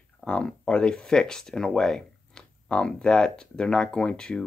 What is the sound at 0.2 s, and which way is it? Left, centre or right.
Speech, centre.